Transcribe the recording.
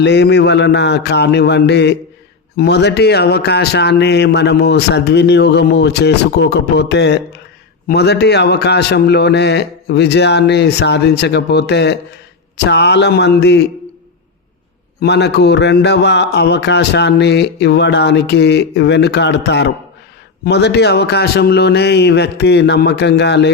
లేమి వలన కానివ్వండి, మొదటి అవకాశాన్ని మనము సద్వినియోగము చేసుకోకపోతే, మొదటి అవకాశంలోనే విజయాన్ని సాధించకపోతే చాలామంది మనకు రెండవ అవకాశాన్ని ఇవ్వడానికి వెనుకాడతారు. మొదటి అవకాశంలోనే ఈ వ్యక్తి నమ్మకంగా.